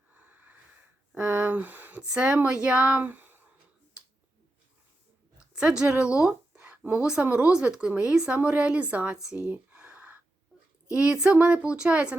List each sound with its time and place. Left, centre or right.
0.1 s wheeze: right
1.1 s speech: right
2.0 s speech: centre
5.5 s a woman's voice: centre
9.1 s a sound: centre
10.9 s speech: centre